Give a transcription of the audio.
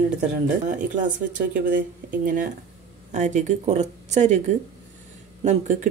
എടുത്തിട്ടുണ്ട്. ഈ ഗ്ലാസ് വെച്ച് നോക്കിയപ്പോൾ ഇങ്ങനെ അരുക്, കുറച്ചരുക് നമുക്ക്.